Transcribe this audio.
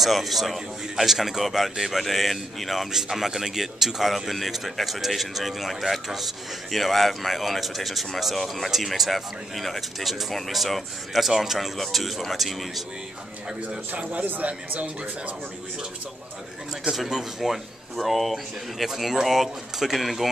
So I just kind of go about it day by day, and I'm not going to get too caught up in the expectations or anything like that, because I have my own expectations for myself, and my teammates have expectations for me. So that's all I'm trying to live up to is what my team needs. Ty, why does that zone defense work so well? Because we move as one. When we're all clicking and going.